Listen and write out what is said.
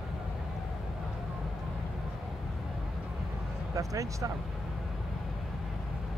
Blijft er eentje staan.